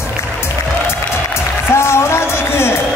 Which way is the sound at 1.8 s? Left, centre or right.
Left.